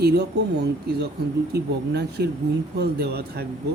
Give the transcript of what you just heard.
এরকম অঙ্কে যখন দুটি ভগ্নাংশের গুণফল দেওয়া থাকবে।